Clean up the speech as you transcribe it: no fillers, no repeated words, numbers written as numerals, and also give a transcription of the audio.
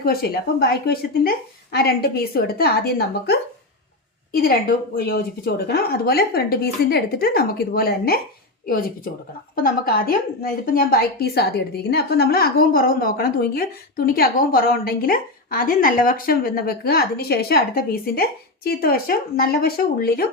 വശമില്ല. അപ്പം ബാക്ക് വശത്തിന്റെ ആ രണ്ട് പീസും എടുത്ത് ആദ്യം നമുക്ക് ഇത് രണ്ടും യോജിപ്പിച്ച് കൊടുക്കണം. അതുപോലെ ഫ്രണ്ട് പീസിന്റെ എടുത്തിട്ട് നമുക്കിതുപോലെ തന്നെ യോജിപ്പിച്ച് കൊടുക്കണം. അപ്പോൾ നമുക്ക് ആദ്യം ഇതിപ്പോൾ ഞാൻ ബാക്ക് പീസ് ആദ്യം എടുത്തിരിക്കുന്നത്. അപ്പോൾ നമ്മൾ അകവും പുറവും നോക്കണം. തുണിക്ക് അകവും പുറവും ഉണ്ടെങ്കിൽ ആദ്യം നല്ല വശം വെക്കുക. അതിനുശേഷം അടുത്ത പീസിന്റെ ചീത്ത വശം നല്ല വശം ഉള്ളിലും.